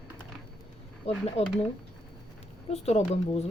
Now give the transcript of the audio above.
Одну. Просто робимо вузлик.